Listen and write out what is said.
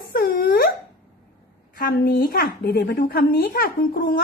สือ คำนี้ค่ะเด็กๆมาดูคำนี้ค่ะคุณครู